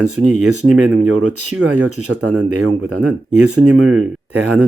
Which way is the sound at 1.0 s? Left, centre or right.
Right.